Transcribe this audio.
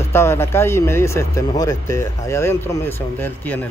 Estaba en la calle y me dice, mejor allá adentro, me dice, donde él tiene.